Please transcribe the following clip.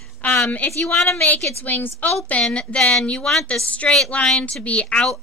If you want to make its wings open, then you want the straight line to be out.